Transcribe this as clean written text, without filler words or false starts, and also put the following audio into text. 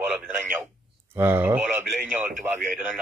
Mbooloo bi dinañ ñëw. Waaw. Mbooloo bi lay ñëwal, tubaab yooyu dinañ.